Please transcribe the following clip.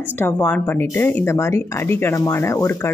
stove on பண்ணிவிட்டு இந்த மாதிரி அடிகனமான ஒரு